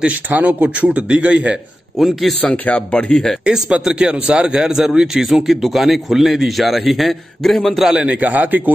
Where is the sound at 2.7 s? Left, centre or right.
Left.